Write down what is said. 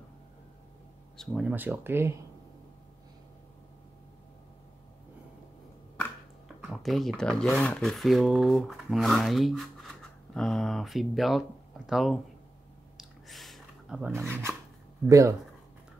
Semuanya masih oke. Oke, gitu aja review mengenai V-belt atau apa namanya, bel.